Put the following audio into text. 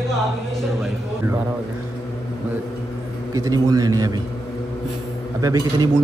चलो भाई 12 बजे। कितनी बूंद लेनी है अभी? अभी अभी कितनी बूंद?